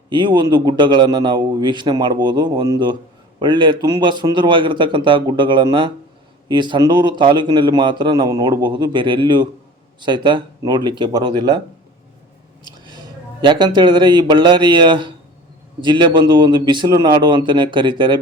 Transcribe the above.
ಈ ಒಂದು ಗುಡ್ಡಗಳನ್ನು ನಾವು ವೀಕ್ಷಣೆ ಮಾಡ್ಬೋದು. ಒಂದು ಒಳ್ಳೆಯ ತುಂಬ ಸುಂದರವಾಗಿರ್ತಕ್ಕಂಥ ಗುಡ್ಡಗಳನ್ನು ಈ ಸಂಡೂರು ತಾಲೂಕಿನಲ್ಲಿ ಮಾತ್ರ ನಾವು ನೋಡಬಹುದು, ಬೇರೆ ಎಲ್ಲಿಯೂ ಸಹಿತ ನೋಡಲಿಕ್ಕೆ ಬರೋದಿಲ್ಲ. ಯಾಕಂತೇಳಿದರೆ ಈ ಬಳ್ಳಾರಿಯ ಜಿಲ್ಲೆ ಬಂದು ಒಂದು ಬಿಸಿಲು ನಾಡು ಅಂತಲೇ ಕರೀತಾರೆ.